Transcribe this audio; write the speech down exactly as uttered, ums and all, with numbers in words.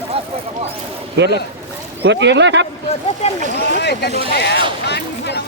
เปิดเลยเปิดเองเลยครับ เปิดว่าเส้นเลย